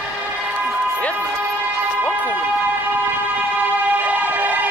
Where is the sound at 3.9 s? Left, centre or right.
Right.